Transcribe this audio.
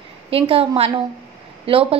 ఇంకా మను లోపల.